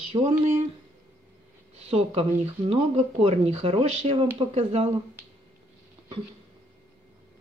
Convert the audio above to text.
Сока в них много, корни хорошие, я вам показала.